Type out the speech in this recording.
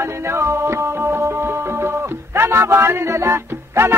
Kana bɔ ne la.